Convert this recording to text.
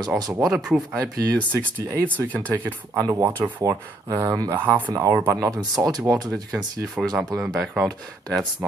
It's also waterproof, IP68, so you can take it underwater for a half an hour, but not in salty water that you can see, for example, in the background. That's not.